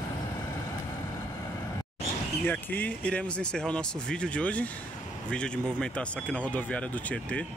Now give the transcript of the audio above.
E aqui iremos encerrar o nosso vídeo de hoje. Vídeo de movimentação aqui na rodoviária do Tietê.